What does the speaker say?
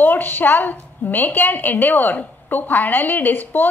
Court shall make an endeavour to finally dispose.